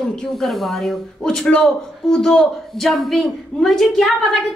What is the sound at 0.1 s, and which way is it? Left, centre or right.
A woman's voice, centre.